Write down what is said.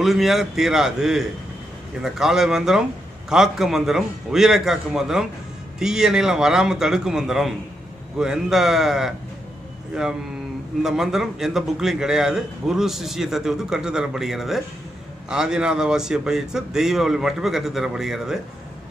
முழுமையாக தீராது. இந்த கால மந்திரம் காக்கும் மந்திரம், உயிரை காக்கும் மந்திரம், தீய நிலம் வராமல் தடுக்கும் மந்திரம். இந்த மந்திரம் எந்த புக்லையும் கிடையாது. குரு சிஷ்ய தத்துவத்துக்கு கற்றுத்தரப்படுகிறது. ஆதிநாத வாசிய பயிற்சி தெய்வ வழி மட்டுமே கற்றுத்தரப்படுகிறது.